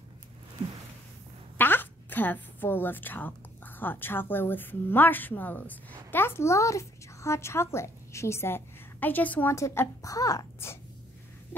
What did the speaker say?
Bathtub full of hot chocolate with marshmallows. That's a lot of hot chocolate, she said. I just wanted a pot.